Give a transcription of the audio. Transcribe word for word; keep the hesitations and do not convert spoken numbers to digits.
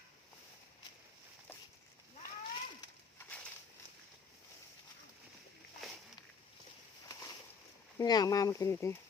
มันย่างมาเมื่อกี้นี่ติ